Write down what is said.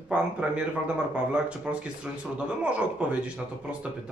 Pan premier Waldemar Pawlak czy Polskie Stronnictwo Ludowe może odpowiedzieć na to proste pytanie.